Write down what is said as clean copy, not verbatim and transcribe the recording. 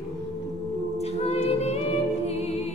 Tiny.